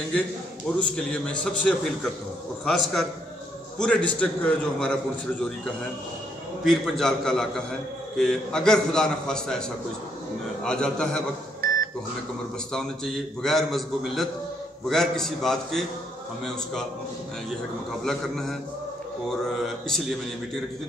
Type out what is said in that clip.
और उसके लिए मैं सबसे अपील करता हूँ और ख़ासकर पूरे डिस्ट्रिक्ट जो हमारा पुंछ रजौरी का है, पीर पंजाल का इलाका है, कि अगर खुदा न ख्वास्ता ऐसा कोई आ जाता है वक्त तो हमें कमर बस्ता होना चाहिए। बगैर मज़हब मिल्लत, बगैर किसी बात के हमें उसका यह है कि मुकाबला करना है। और इसीलिए मैंने ये मीटिंग रखी थी।